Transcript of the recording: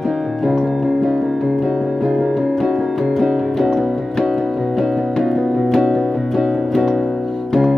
(no speech)